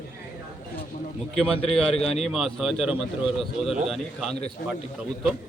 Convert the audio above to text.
ముఖ్యమంత్రి గారు కానీ, మా సహచర మంత్రివర్గ సోదరులు కానీ, కాంగ్రెస్ పార్టీ ప్రభుత్వం.